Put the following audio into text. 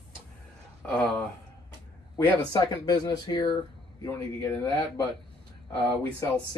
We have a second business here. You don't need to get into that, but we sell